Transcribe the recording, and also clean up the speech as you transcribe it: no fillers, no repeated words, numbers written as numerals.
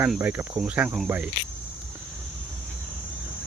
านใบกับโครงสร้างของใบ